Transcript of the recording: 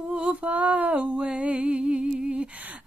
far away.